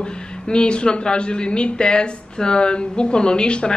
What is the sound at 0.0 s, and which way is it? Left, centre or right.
A woman's voice, left.